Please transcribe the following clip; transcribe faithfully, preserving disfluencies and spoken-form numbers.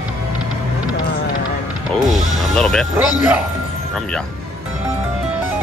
Come on. Oh, a little bit. Ramya. Ramya.